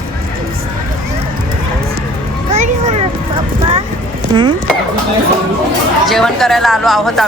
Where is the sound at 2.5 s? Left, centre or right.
Right.